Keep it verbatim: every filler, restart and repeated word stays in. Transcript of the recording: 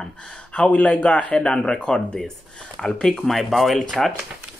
How will I go ahead and record this? I'll pick my bowel chart.